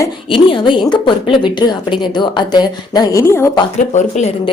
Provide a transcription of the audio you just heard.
இனியாவை எங்க பொறுப்புல விட்டுரு அப்படின்னதோ, அத்தை நான் இனியாவை பாக்குற பொறுப்புல இருந்து.